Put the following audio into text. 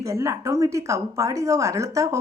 ಇವೆಲ್ಲ ಆಟೋಮೆಟಿಕ್ ಅವು ಪಾಡಿಗೆ ಅವು ಅರಳ್ತಾ.